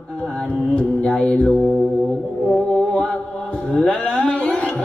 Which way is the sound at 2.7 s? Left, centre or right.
Centre.